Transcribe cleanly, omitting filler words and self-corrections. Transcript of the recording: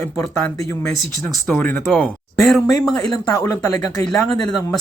Importante yung message ng story na to. Pero may mga ilang tao lang talagang kailangan nila ng mas